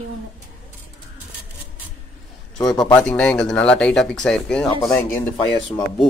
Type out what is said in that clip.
So இப்போ பார்த்தீங்கன்னா எங்களுது நல்லா டைட்டாக ஃபிக்ஸ் ஆயிருக்கு. அப்போ தான் இங்கேருந்து ஃபயர் சும்மா.